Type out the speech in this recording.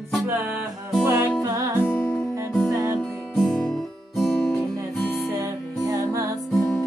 Love, work, fun, and family. Be necessary, I must.